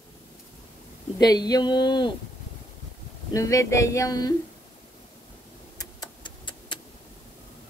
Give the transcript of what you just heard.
దయ్యము, నువ్వే దయ్యం.